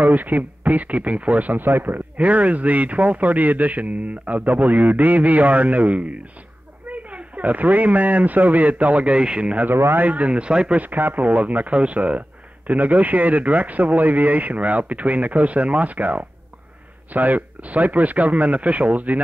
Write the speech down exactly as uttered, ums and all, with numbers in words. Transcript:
Peacekeeping force on Cyprus. Here is the twelve thirty edition of W D V R News. A three-man Soviet delegation has arrived in the Cyprus capital of Nicosia to negotiate a direct civil aviation route between Nicosia and Moscow. Cy- Cyprus government officials denounced